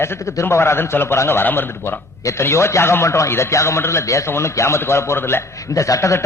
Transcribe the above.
தேசத்துக்கு திரும்ப வராதுன்னு சொல்ல போறாங்க, வராம இருந்துட்டு போறோம். எத்தனையோ தியாகம் பண்றோம். இதை தியாகம் பண்றதுல தேசம் ஒண்ணும் கியாமத்துக்கு வர போறது இல்ல. இந்த சட்டத்திட்டம்.